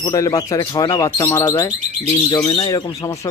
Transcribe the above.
ফোটাইলে বাচ্চারে খাওয়ায় না, বাচ্চা মারা যায়, ডিম জমে না, এরকম সমস্যা।